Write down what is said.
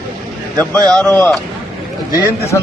76వ జయంతి.